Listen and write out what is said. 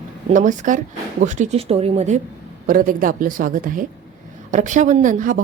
नमस्कार, गोष्टीची स्टोरीमध्ये परत एकदा आपलं स्वागत आहे. रक्षाबंधन हा.